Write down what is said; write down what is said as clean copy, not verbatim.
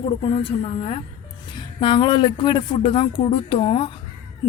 கொடுக்கணும்னு சொன்னாங்க. நாங்களும் லிக்விட் ஃபுட்டு தான் கொடுத்தோம்.